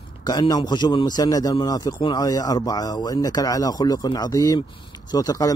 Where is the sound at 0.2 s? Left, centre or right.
Centre.